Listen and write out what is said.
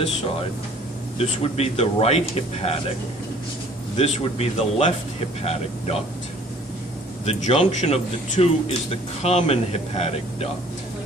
This side, this would be the right hepatic, this would be the left hepatic duct. The junction of the two is the common hepatic duct.